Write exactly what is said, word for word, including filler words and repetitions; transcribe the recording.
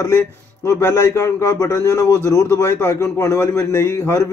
लें और bell icon का बटन जो है ना वो ज़रूर दबाएं ताकि उनको आने वाली मेरी नई हर।